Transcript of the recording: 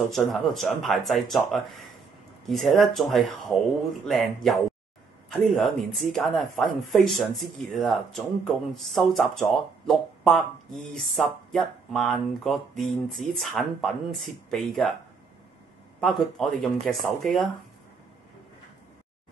就進行一個獎牌製作啊，而且咧仲係好靚又喺呢2年之間咧，反應非常之熱烈啊！總共收集咗621萬個電子產品設備㗎，包括我哋用嘅手機啦。